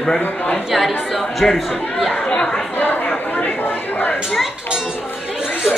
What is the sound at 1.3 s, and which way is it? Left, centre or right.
Speech, centre.